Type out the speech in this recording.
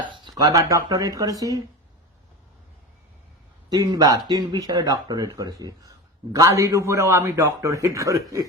কয়বার ডক্টরেট করেছি? তিনবার, তিন বিষয়ে ডক্টরেট করেছি। গালির উপরেও আমি ডক্টরেট করেছি।